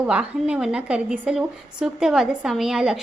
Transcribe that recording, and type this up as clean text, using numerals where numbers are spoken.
ವಾಹನವನ್ನು ಖರೀದಿಸಲು ಸೂಕ್ತವಾದ ಸಮಯ.